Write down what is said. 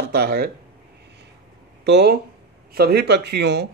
करता है तो सभी पक्षियों।